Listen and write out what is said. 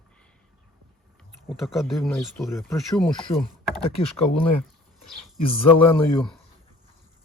Отака дивна історія. Причому, що такі ж кавуни із зеленою.